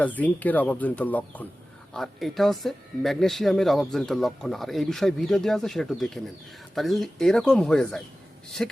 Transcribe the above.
জিঙ্কের অভাবজনিত লক্ষণ, আর এটা হচ্ছে ম্যাগনেসিয়ামের অভাবজনিত লক্ষণ। আর এই বিষয়ে ভিডিও দেওয়া আছে, সেটা একটু দেখে নেন। তাহলে যদি এরকম হয়ে যায়,